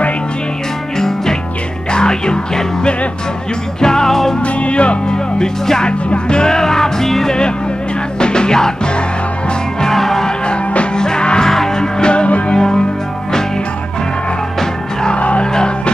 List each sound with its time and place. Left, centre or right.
0.9 s music: centre
1.9 s music: left; by 4.4 s centre
4.4 s speech: left
5.1 s speech: left
6.0 s music: left; by 7.2 s centre
7.2 s music: left
9.9 s music: centre
11.0 s music: left
11.4 s music: centre
15.1 s music: left